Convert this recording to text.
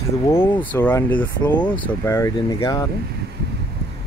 To the walls or under the floors or buried in the garden.